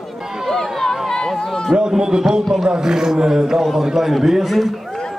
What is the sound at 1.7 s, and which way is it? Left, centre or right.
Speech, right.